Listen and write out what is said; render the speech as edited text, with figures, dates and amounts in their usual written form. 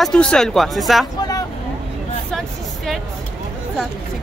Tout seul, quoi, c'est ça? Voilà. 5, 6, 7. Ça, c'est.